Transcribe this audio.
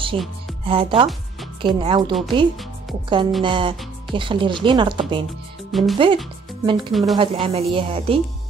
هذا كنعاودو به وكان كيخلي رجلينا رطبين. من بعد ما نكملوا هاد العملية هذه.